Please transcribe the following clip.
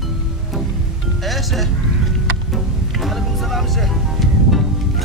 Eh, Sheikh. Alaikum salam, Sheikh.